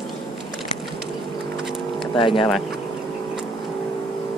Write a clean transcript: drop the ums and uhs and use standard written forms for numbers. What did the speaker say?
Cá tê nha các bạn.